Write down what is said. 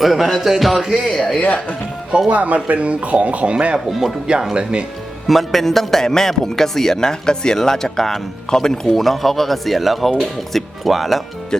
เปิดมาเจอจระเข้ไอ้เงี้ยเพราะว่ามันเป็นของของแม่ผมหมดทุกอย่างเลยนี่ มันเป็นตั้งแต่แม่ผมเกษียณนะเกษียณราชการเขาเป็นครูเนาะเขาก็เกษียณแล้วเขา60กว่าแล้วจะ